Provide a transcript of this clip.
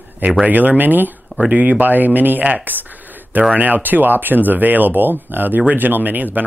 A regular Mini, or do you buy a MiniX? There are now two options available. The original Mini has been